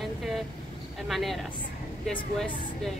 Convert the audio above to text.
Maneras. Después de